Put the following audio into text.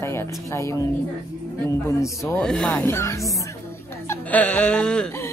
At saka yung bunso, lumayas.